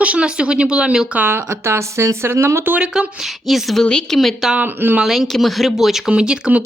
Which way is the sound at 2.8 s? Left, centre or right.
Centre.